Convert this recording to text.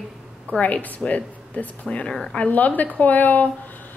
Gripes with this planner. I love the coil.